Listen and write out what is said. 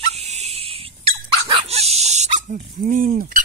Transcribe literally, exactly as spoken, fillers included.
Mino.